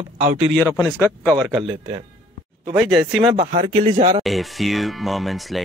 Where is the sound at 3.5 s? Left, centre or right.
Right.